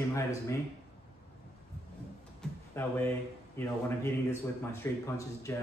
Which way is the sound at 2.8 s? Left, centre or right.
Centre.